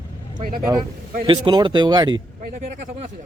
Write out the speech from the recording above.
पहिला फेरा. हिसकून ओढतंय हो गाडी. पहिला फेरा कसा पण असू द्या.